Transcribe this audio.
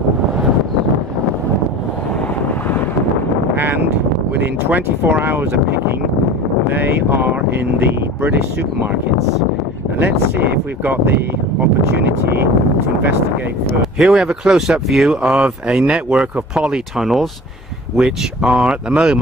And within 24 hours of picking, they are in the British supermarkets. And let's see if we've got the opportunity to investigate further. Here we have a close-up view of a network of polytunnels, which are at the moment